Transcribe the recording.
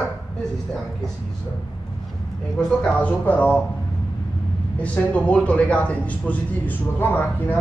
Esiste anche SYS. E in questo caso però, essendo molto legati ai dispositivi sulla tua macchina,